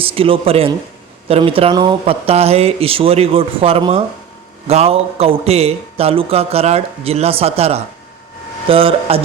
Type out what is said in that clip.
किलोपर्यंत. तर मित्रांनो, पत्ता आहे ईश्वरी गोट फार्म, गाव कवठे, तालुका कराड, जिल्हा सातारा. तर.